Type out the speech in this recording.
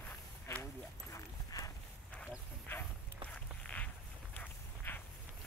Coyote activity. That's some.